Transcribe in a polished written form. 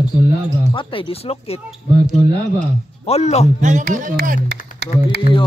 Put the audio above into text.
Bartolaba. Patay, dislocate. Bartolaba. Hala. Grabe.